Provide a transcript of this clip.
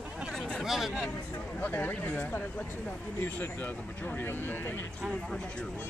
Well, okay, we can do that. You said the majority of them don't make it through the first year. What